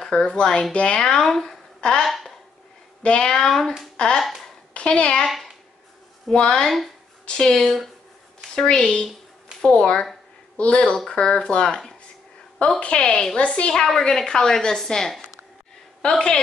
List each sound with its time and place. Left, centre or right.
0.0 s speech: centre
1.2 s speech: centre
1.8 s a sound: centre
3.0 s a child's voice: left
5.2 s a child's voice: centre
12.8 s speech: centre
13.4 s a woman's voice: left